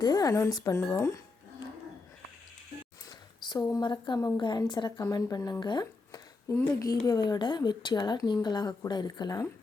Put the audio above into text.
Announce பண்ணுவோம். So மறக்காமல் உங்கள் ஆன்சரை கமெண்ட் பண்ணுங்கள். இந்த கீவ்அவேயோட வெற்றியாளர் நீங்களாக கூட இருக்கலாம்.